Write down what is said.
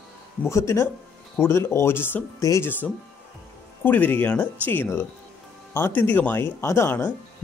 മുഖത്തിന് കൂടുതൽ ഓജസ്സും തേജസ്സും കൂടി വരികയാണ് ചെയ്യുന്നത്. ആത്യന്തികമായി അതാണ്.